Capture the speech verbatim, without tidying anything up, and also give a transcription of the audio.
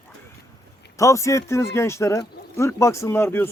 Tavsiye ettiğiniz gençlere ırk baksınlar diyorsunuz.